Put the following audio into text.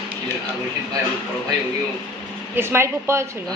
ছিলেন। আর রশিদ ভাই, আমার বড় ভাই, উনিও। ইসমাইল ফুপ্পাও ছিল।